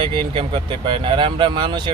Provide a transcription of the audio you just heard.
টাকা ইনকাম করতে পারে না। আর আমরা মানুষের।